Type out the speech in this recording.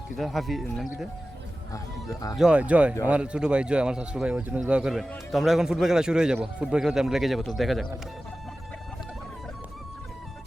কিতা হাফি নাম কিতা? জয়, জয়, আমার ছোট ভাই জয়, আমার শ্বশুর ভাই, ওর জন্য দোয়া করবেন। তো আমরা এখন ফুটবল খেলা শুরু হয়ে যাবো, ফুটবল খেলাতে আমরা লেগে যাবো। তো দেখা যাক।